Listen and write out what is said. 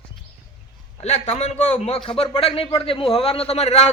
એટલે તમને કોઈ ખબર પડે કે નહીં પડતી? હું હવારનો તમારી રાહ.